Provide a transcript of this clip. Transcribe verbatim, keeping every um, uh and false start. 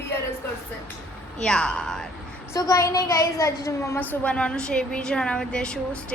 યાર. સો કંઈ નહીં ગાઈઝ, આજે જમવામાં શું બનવાનું છે એ બી જણાવી દેશું.